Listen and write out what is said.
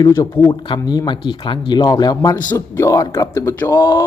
รู้จะพูดคำนี้มากี่ครั้งกี่รอบแล้ว มันสุดยอดครับท่านผู้ช